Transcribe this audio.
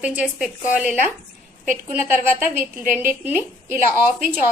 Open చేసి పెట్టుకోవాలి. ఇలా పెట్టుకున్న తర్వాత వీటి రెండింటిని ఇలా హాఫ్ ఇంచ్.